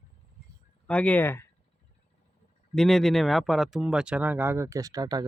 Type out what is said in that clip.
ಹಾಗೆ ದಿನೇ ದಿನೇ ವ್ಯಾಪಾರ ತುಂಬ ಚೆನ್ನಾಗಿ ಆಗೋಕ್ಕೆ ಸ್ಟಾರ್ಟ್ ಆಗುತ್ತೆ.